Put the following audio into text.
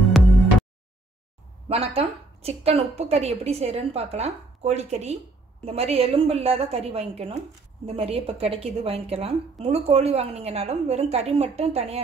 வணக்கம். சிக்கன் உப்பு கறி எப்படி செய்கிறேன்னு பார்க்கலாம். கோழிக்கறி இந்த மாதிரி எலும்பு இல்லாத கறி வாங்கிக்கணும். இந்த மாதிரி இப்போ கிடைக்கிது, வாங்கிக்கலாம். முழு கோழி வாங்கினீங்கனாலும் வெறும் கறி மட்டும் தனியாக.